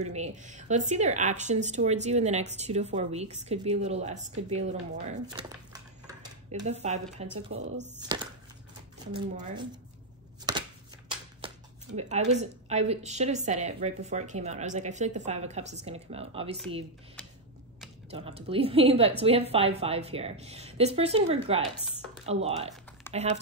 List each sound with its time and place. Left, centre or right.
0.0 s speech: right
7.3 s speech: right
8.0 s speech: centre
10.5 s chopping: centre
11.1 s speech: centre
18.1 s a woman's voice: centre